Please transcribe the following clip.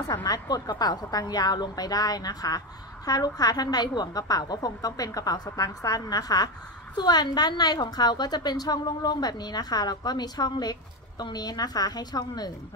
สามารถกดกระเป๋าสตางค์ยาวลงไปได้นะคะ ถ้าลูกค้าท่านใดห่วงกระเป๋าก็คงต้องเป็นกระเป๋าสตางค์สั้นนะคะ ส่วนด้านในของเขาก็จะเป็นช่องโล่งๆแบบนี้นะคะ แล้วก็มีช่องเล็กตรงนี้นะคะ ให้ช่องหนึ่ง